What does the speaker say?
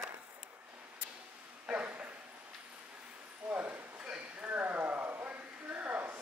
Heel. What a good girl. What a good girl.